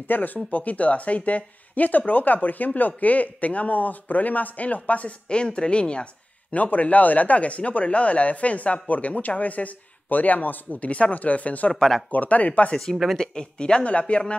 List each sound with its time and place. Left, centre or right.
0.0 s speech: left
6.5 s speech: left
11.7 s speech: centre
12.1 s speech: left
13.2 s speech: centre